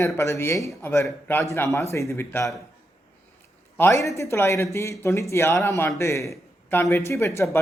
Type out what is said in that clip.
பதவியை அவர் ராஜினாமா செய்துவிட்டார். 1996ஆம் ஆண்டு தான் வெற்றி பெற்ற.